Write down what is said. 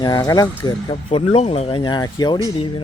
หญ้ากำลังเกิดครับฝนลงแล้วก็หญ้าเขียวดีๆพี่